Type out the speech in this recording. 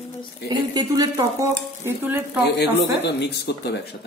এখানে তেঁতুলের টক এগুলো তো মিক্স করতে হবে একসাথে।